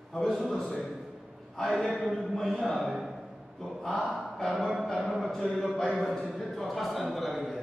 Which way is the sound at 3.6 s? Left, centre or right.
Centre.